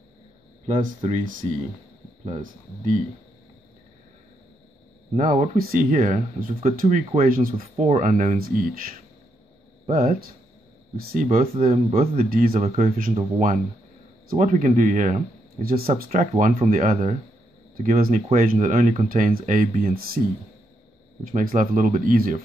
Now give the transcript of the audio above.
plus 3c plus d. Now what we see here is we've got two equations with four unknowns each, but we see both of the d's have a coefficient of 1. So what we can do here is just subtract one from the other to give us an equation that only contains a, b, and c, which makes life a little bit easier.